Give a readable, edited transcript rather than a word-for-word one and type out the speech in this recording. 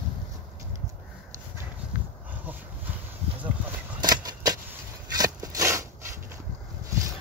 مازال خاطر.